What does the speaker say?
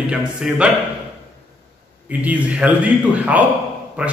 We can say that it is healthy to have pressure.